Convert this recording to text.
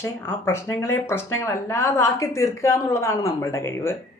പക്ഷേ ആ പ്രശ്നങ്ങളെ പ്രശ്നങ്ങളല്ലാതാക്കി തീർക്കുക എന്നുള്ളതാണ് നമ്മളുടെ കഴിവ്.